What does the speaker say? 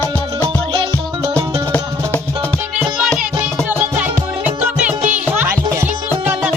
আসবো রে তোমার। দিনের পরে দিন চলে যায়, করবি কবে বিহা? কালকে। শিবু দাদার।